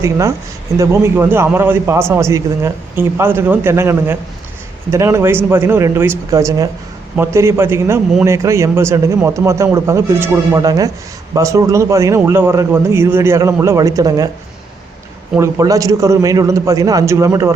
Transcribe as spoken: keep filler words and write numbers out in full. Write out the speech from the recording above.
பார்த்தீங்கன்னா இந்த பூமிக்கு வந்து அமராவதி பாசன வசதி இருக்குதுங்க. நீங்கள் பார்த்துட்டு இருக்கிறது வந்து தென்னங்கன்றுங்க. இந்த தென்னங்கன்றுக்கு வயசுன்னு பார்த்தீங்கன்னா ஒரு ரெண்டு வயசு பக்கம் ஆச்சுங்க. மொத்த ஏரியா பார்த்தீங்கன்னா மூணு ஏக்கரா எண்பது சென்ட்டுங்க. மொத்தமாக தான் கொடுப்பாங்க, பிரித்து கொடுக்க மாட்டாங்க. பஸ் ரூட்லேருந்து பார்த்தீங்கன்னா உள்ளே வர்றதுக்கு வந்து இருபது அடி அகலம் உள்ள வழித்தடங்க. உங்களுக்கு பொள்ளாச்சி டு கரூர் மெயின் ரோட்லேருந்து பார்த்தீங்கன்னா அஞ்சு கிலோமீட்டர்.